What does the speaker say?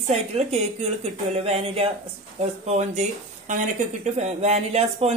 ആയിട്ടുള്ള കേക്കുകൾ കിട്ടുമല്ലോ, വാനില സ്പോഞ്ച് അങ്ങനെയൊക്കെ കിട്ടും. Vanilla sponge.